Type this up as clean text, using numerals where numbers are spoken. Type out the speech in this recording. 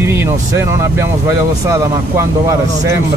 Se non abbiamo sbagliato strada, ma quando pare sembra.